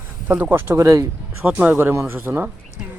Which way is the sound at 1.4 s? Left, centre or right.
Right.